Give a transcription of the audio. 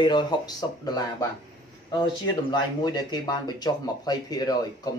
360ដុល្លារបាទជាតម្លៃមួយដែលគេបានបញ្ចុះ20%។